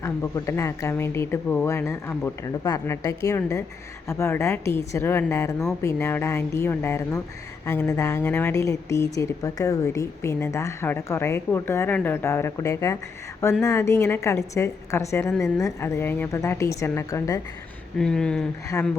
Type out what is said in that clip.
അമ്പുക്കുട്ടനാക്കാൻ വേണ്ടിയിട്ട് പോവുകയാണ്. അമ്പുക്കുട്ടനോട് പറഞ്ഞിട്ടൊക്കെയുണ്ട്. അപ്പോൾ അവിടെ ടീച്ചറും ഉണ്ടായിരുന്നു, പിന്നെ അവിടെ ആൻറ്റിയും ഉണ്ടായിരുന്നു. അങ്ങനെ ദാ അംഗനവാടിയിലെത്തി, ചെരുപ്പൊക്കെ ഊരി. പിന്നെ ദാ അവിടെ കുറേ കൂട്ടുകാരുണ്ട് കേട്ടോ. അവരെ കൂടെയൊക്കെ ഒന്ന് ആദ്യം ഇങ്ങനെ കളിച്ച് കുറച്ച് നേരം നിന്ന്, അത് കഴിഞ്ഞപ്പോൾ ദാ ടീച്ചറിനെ കൊണ്ട്.